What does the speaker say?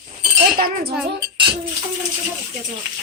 일단은 저 손 좀 씻어볼게요. 저.